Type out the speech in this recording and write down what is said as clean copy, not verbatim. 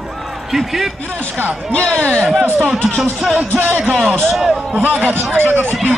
Hip, hip i Reszka. Nie! To Stolczyk, ksiądz Grzegorz! Uwaga, ksiądz Grzegorz przy piłce.